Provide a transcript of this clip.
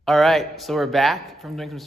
All right, so we're back from doing some